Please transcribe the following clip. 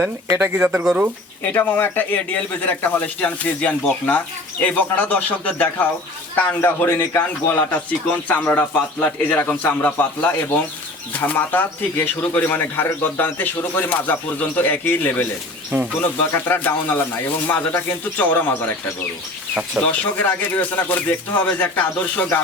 এটা কি জাতের গরু? এটা মামা একটা এডিএল বেজের একটা হলস্টেইন ফ্রিজিয়ান বকনা। এই বকনাটা দর্শকদের দেখাও, কানটা হরিণী কান, গলাটা চিকন, চামড়াটা পাতলা, এই যেরকম চামড়া পাতলা এবং মাথা থেকে শুরু করে মানে ঘাড়ের গদ্দানতে শুরু করে মাজা পর্যন্ত একই লেভেলের, কোনো বাঁকাতরা ডাউন আলা নাই এবং মাজাটা কিন্তু চওড়া মাজার একটা গরু। দর্শকের আগে বিবেচনা করে দেখতে হবে যে একটা আদর্শ।